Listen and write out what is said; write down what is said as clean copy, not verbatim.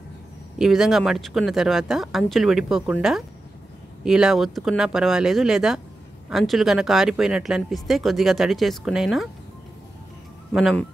ఈ విధంగా మడుచుకున్న తర్వాత అంచులు విడిపోకుండా ఇలా ఒత్తుకున్నా పర్వాలేదు, లేదా అంచులు కనుక ఆరిపోయినట్లు అనిపిస్తే కొద్దిగా తడి చేసుకునైనా మనం.